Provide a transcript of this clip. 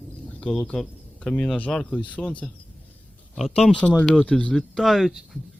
Коло каміна жарко і сонце. А там самолёты взлітають.